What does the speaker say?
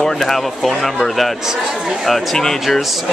Important to have a phone number that teenagers